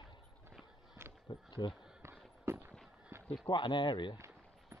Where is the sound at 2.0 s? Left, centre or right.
Right.